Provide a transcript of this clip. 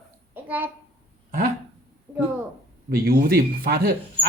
ฮะ อยู่ ไม่อยู่สิ father.